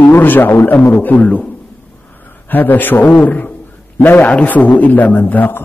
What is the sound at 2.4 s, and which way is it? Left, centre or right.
A man's voice, left.